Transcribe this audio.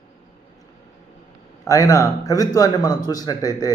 ఆయన కవిత్వాన్ని మనం చూసినట్టయితే.